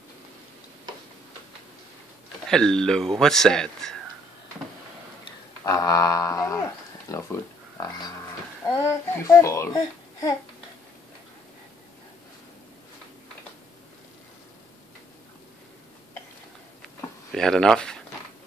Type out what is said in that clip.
Hello, what's that? Ah, no food. Ah, you fall. You had enough?